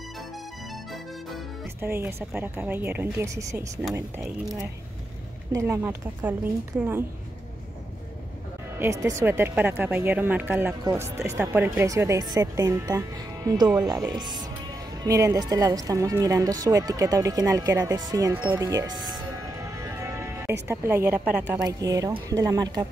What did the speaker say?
Esta belleza para caballero en $16.99 de la marca Calvin Klein. Este suéter para caballero marca Lacoste está por el precio de $70. Miren, de este lado estamos mirando su etiqueta original que era de 110. Esta playera para caballero de la marca